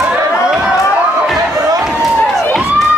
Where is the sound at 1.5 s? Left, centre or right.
Right.